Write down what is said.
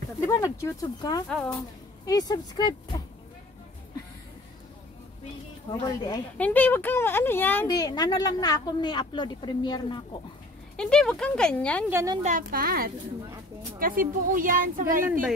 Di ba nag-YouTube ka? Oo. Eh, subscribe. Bawal di ay. Hindi, wag kang ano yan. Hindi, ano lang na ako ni upload, i-premiere na ako. Hindi, wag kang ganyan. Ganun dapat. Kasi buo yan sa Ganun ba?